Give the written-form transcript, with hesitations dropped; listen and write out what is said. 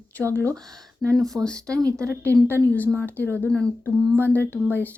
ನಿಜವಾಗ್ಲೂ ನಾನು first time ಈ ಥರ ಟಿಂಟನ್ನು ಯೂಸ್ ಮಾಡ್ತಿರೋದು. ನನಗೆ ತುಂಬ ಅಂದರೆ ತುಂಬ ಇಷ್ಟ.